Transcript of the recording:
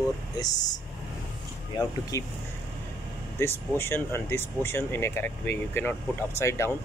Is we have to keep this portion and this portion in a correct way. You cannot put upside down.